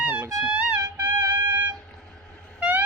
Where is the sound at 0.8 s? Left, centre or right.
Right.